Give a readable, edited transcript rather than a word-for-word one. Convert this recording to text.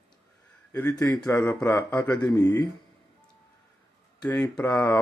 Ele tem entrada para HDMI, tem para